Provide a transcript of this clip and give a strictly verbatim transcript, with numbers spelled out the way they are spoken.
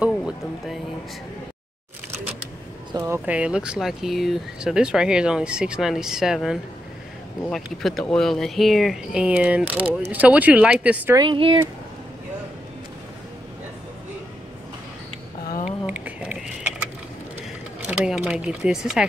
Oh, with them things. So, okay, it looks like you, so this right here is only six ninety-seven. Like you put the oil in here, and oh, so what, you like this string here? Yep. That's the wick. Okay. I think I might get this. This actually